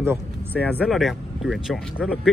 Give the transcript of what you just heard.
Rồi, xe rất là đẹp, tuyển chọn rất là kỹ.